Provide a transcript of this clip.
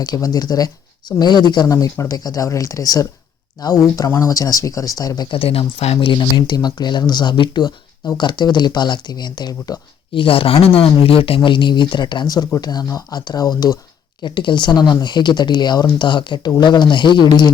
ಬಂದಿರ್ತಾರೆ. So ಮೇಲಧಿಕಾರನ meet ಮಾಡಬೇಕಾದ್ರೆ ಅವ್ರು ಹೇಳ್ತಾರೆ, ಸರ್, ನಾವು ಪ್ರಮಾಣ ವಚನ ಸ್ವೀಕರಿಸ್ತಾ ಇರಬೇಕಾದ್ರೆ ನಮ್ಮ ಫ್ಯಾಮಿಲಿ, ನಮ್ಮ ಹೆಂಡತಿ, ಮಕ್ಕಳು ಎಲ್ಲರನ್ನೂ ಸಹ ಬಿಟ್ಟು ನಾವು ಕರ್ತವ್ಯದಲ್ಲಿ ಪಾಲಾಗ್ತೀವಿ ಅಂತ ಹೇಳ್ಬಿಟ್ಟು, ಈಗ ರಾಣನ ನಾನು ಹಿಡಿಯೋ ಟೈಮಲ್ಲಿ ನೀವು ಈ ಥರ ಟ್ರಾನ್ಸ್ಫರ್ ಕೊಟ್ಟರೆ ನಾನು ಆ ಥರ ಒಂದು ಕೆಟ್ಟ ಕೆಲಸನ ನಾನು ಹೇಗೆ ತಡೀಲಿ, ಅವರಂತಹ ಕೆಟ್ಟ ಹುಳಗಳನ್ನು ಹೇಗೆ ಹಿಡೀಲಿ?